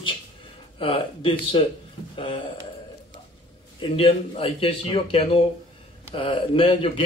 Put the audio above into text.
This Indian IKCO Cano ने जो।